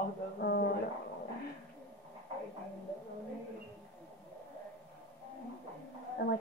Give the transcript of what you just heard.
Oh no. And like.